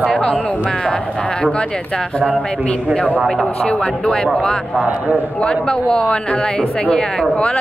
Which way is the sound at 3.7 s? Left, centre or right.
Centre.